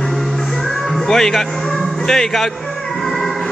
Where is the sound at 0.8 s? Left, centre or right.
Centre.